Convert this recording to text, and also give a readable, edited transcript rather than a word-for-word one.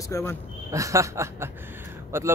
Square One. मतलब।